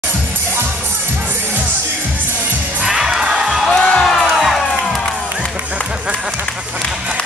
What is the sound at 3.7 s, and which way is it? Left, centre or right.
Music, centre.